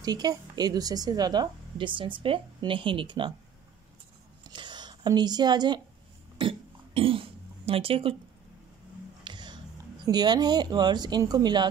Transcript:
ठीक है, एक दूसरे से ज़्यादा डिस्टेंस पे नहीं लिखना। हम नीचे आ जाएं, नीचे कुछ गिवन है वर्ड्स, इनको मिला।